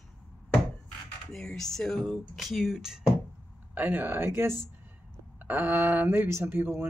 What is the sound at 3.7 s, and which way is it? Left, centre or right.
A man's voice, right.